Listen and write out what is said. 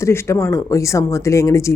ഇഷ്ടമാണ് ഈ സമൂഹത്തിൽ എങ്ങനെ.